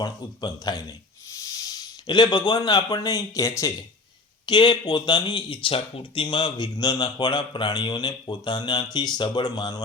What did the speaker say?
પણ ઉત્પન્ન થાય નહીં. એટલે ભગવાન આપણને કહે છે કે પોતાની ઈચ્છા પૂર્તિમાં વિઘ્ન નાખવાળા પ્રાણીઓને પોતાનાથી સબળ માનવા.